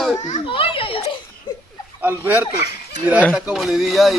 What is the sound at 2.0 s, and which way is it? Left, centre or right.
Speech, right.